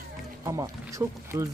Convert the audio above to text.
Ama çok öz.